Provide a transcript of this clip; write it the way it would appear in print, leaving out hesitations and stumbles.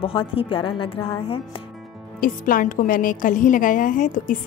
बहुत ही प्यारा लग रहा है। इस प्लांट को मैंने कल ही लगाया है, तो इसी।